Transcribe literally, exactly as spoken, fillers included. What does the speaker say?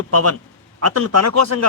పవన్. అతను తన కోసం.